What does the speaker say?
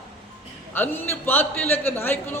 అన్ని పార్టీల యొక్క నాయకులు.